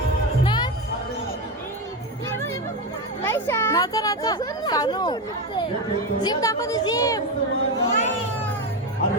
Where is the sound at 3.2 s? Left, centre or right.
Centre.